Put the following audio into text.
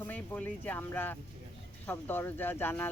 প্রথমেই বলি যে আমরা সব দরজা জানালা।